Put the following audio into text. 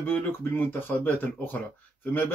بالك بالمنتخبات الأخرى، فما.